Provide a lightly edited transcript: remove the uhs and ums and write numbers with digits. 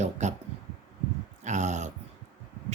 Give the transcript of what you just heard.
ยวกับ